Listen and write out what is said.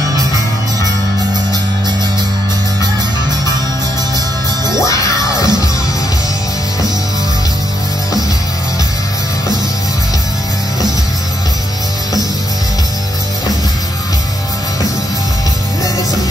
Wow!